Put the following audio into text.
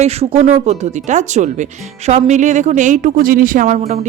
এই শুকোনোর পদ্ধতিটা চলবে। সব মিলিয়ে দেখুন এইটুকু জিনিসে আমার মোটামুটি।